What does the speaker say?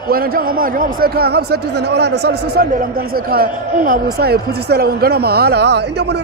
Wena njengamanje ngoba usekhaya, ngabe useduze ne-Orlando, sale susondela mntana sekhaya, ungabe usayiphuthisela, kungena mahhala. Ha, into.